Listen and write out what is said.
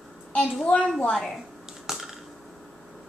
And warm water.